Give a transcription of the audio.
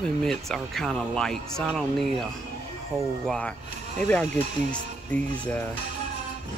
Mitts are kind of light, so I don't need a whole lot. Maybe I'll get these.